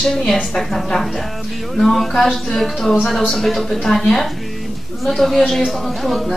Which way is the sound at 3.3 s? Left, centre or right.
Centre.